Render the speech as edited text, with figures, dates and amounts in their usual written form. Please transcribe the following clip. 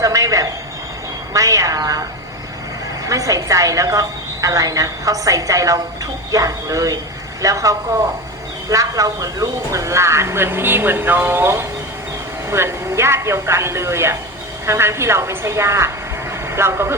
จะไม่แบบ ไม่ใส่ใจแล้วก็อะไรนะ เขาใส่ใจเราทุกอย่างเลย แล้วเขาก็ รักเราเหมือนลูกเหมือนหลาน เหมือนพี่เหมือนน้อง เหมือนญาติเดียวกันเลยอะ ทั้งๆที่เราไม่ใช่ญาติ เราก็เพิ่ง